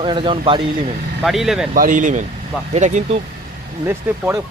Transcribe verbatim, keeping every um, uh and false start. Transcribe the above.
এটা যেমন বাড়ি এলিমেন্ট। বাড়ি ইলেভেন। বাড়ি এলিমেন্ট। বাহ। এটা কিন্তু নেক্সট পরে।